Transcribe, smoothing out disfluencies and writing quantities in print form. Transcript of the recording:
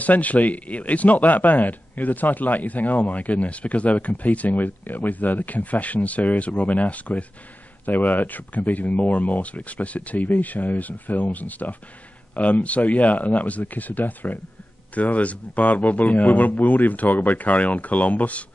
Essentially, it's not that bad. You know, the title like you think, oh my goodness, because they were competing with the Confession series with Robin Asquith. They were competing with more and more sort of explicit TV shows and films and stuff. So yeah, and that was the kiss of death for it. That is bad. Well, we won't even talk about Carry On Columbus.